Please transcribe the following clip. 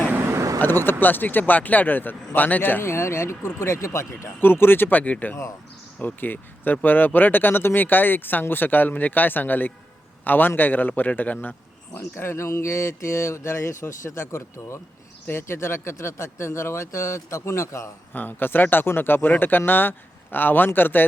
आता फक्त प्लास्टिकच्या बाटल्या आढळतात पाण्याच्या. आणि कुरकुऱ्याचे पाकिट. कुरकुरेचे पाकिट. हो. ओके, तर पर्यटकांना तुम्ही काय एक सांगू शकाल, म्हणजे काय सांगाल, एक आवाहन काय कराल पर्यटकांना? आव्हान करायचं म्हणजे ते जरा हे स्वच्छता करतो, तर ह्याच्यात जरा कचरा टाकताना जरा वाय तर टाकू नका. हां, कचरा टाकू नका, पर्यटकांना आवाहन करतायत.